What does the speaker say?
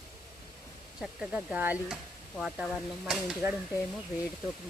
చక్కగా గాలి, వాతావరణం. మనం ఇంటికాడ ఉంటే ఏమో వేడితో.